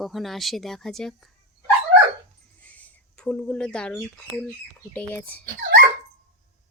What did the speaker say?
কখন আসে দেখা যাক। ফুলগুলো দারুণ ফুল ফুটে গেছে।